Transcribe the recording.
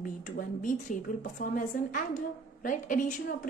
B2 and B3. It will perform as an adder, right? Addition operator.